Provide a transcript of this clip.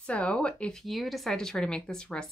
So if you decide to try to make this recipe,